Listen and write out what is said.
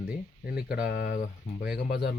నేను ఇక్కడ బేగం బజార్.